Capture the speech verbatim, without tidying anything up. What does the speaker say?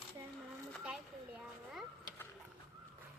നമ്മളെ മുട്ടായി പീടിയാണ്.